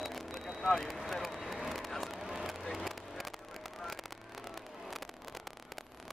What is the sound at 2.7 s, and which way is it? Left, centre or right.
Vehicle, centre.